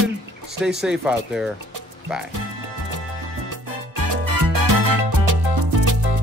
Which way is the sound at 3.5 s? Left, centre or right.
Right.